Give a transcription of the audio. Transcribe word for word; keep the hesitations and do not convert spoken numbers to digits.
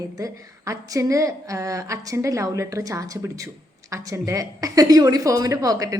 അച്ഛന് അച്ഛന്റെ love letter ചാച്ച പിടിച്ചു, അച്ഛന്റെ യൂണിഫോമിന്റെ പോക്കറ്റിൽ.